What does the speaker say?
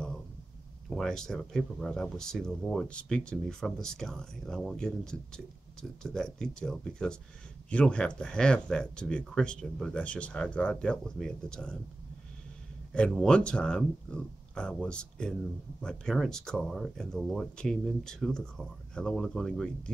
When I used to have a paper route, I would see the Lord speak to me from the sky. And I won't get into that detail because you don't have to have that to be a Christian, but that's just how God dealt with me at the time. And one time I was in my parents' car and the Lord came into the car. I don't want to go into great